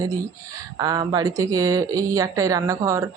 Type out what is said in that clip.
দিই। বাড়ি থেকে এই একটাই রান্নাঘর।